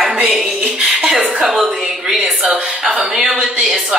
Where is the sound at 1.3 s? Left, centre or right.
Centre.